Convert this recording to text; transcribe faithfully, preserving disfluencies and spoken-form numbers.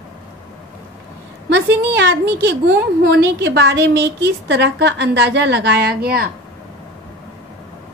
मसीनी आदमी के गुम होने के बारे में किस तरह का अंदाजा लगाया गया?